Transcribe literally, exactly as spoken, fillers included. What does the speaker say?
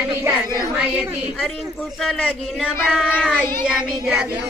रिंकूच लगीन बाई आम्ही जाज.